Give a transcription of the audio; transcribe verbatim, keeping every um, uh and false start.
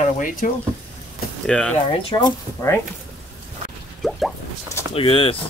On our way to Yeah. Our intro, right? Look at this.